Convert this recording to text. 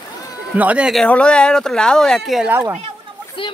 No, tiene que solo del otro lado, de aquí del agua. Sí.